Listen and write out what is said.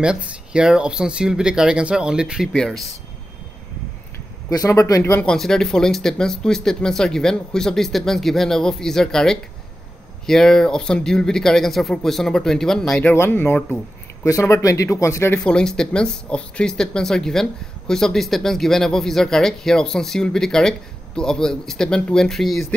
Maths. Here option C will be the correct answer, only 3 pairs. Question number 21, consider the following statements. Two statements are given. Which of the statements given above is are correct? Here option D will be the correct answer for question number 21, neither 1 nor 2. Question number 22, consider the following statements. Of three statements are given. Which of the statements given above is are correct? Here option C will be the correct. Statement 2 and 3 is the